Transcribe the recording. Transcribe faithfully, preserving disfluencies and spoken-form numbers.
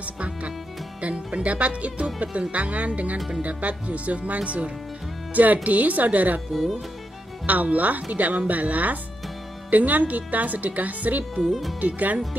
Sepakat, dan pendapat itu bertentangan dengan pendapat Yusuf Mansur. Jadi saudaraku, Allah tidak membalas dengan kita sedekah seribu diganti.